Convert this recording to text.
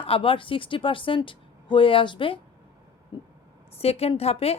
আবার 60% হয়ে আসবে সেকেন্ড ধাপে।